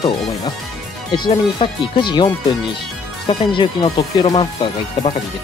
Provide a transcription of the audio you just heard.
と思います。ちなみにさっき9時4分に北千住行きの特急ロマンスカーが行ったばかりです。